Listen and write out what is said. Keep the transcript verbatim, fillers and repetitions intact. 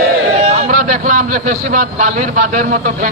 আমরা দেখলাম যে ফেসিবাদ বালির বাঁধের মতো।